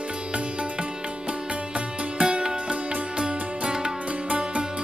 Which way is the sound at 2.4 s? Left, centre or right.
Right.